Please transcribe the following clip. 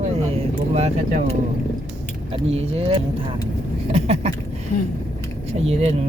ยผมว่าเขาเจ้า อันนี้เชื่อทาง ใช่ยืเด่น.